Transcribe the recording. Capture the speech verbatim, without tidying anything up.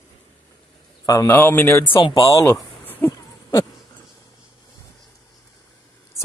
Fala, não, mineiro de São Paulo.